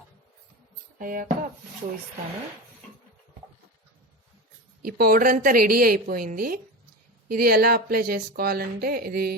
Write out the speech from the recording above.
అయ్యాక అప్పుడు చూపిస్తాను. ఈ పౌడర్ అంతా రెడీ అయిపోయింది. ఇది ఎలా అప్లై చేసుకోవాలంటే ఇది.